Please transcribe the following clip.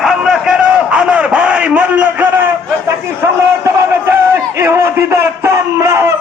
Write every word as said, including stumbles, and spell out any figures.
হামলা কেন? আমার ভাই মরল কেন? জাতিসংঘ জবাবে চাই। ইহুদিদের চামড়া।